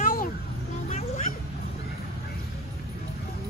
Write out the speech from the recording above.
Này.